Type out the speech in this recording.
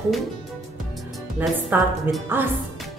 Home? Let's start with us.